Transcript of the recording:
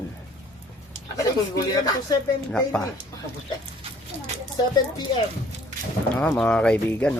6 p.m. to 7 Wala pa. daily. 7 p.m. Ah, mga kaibigan.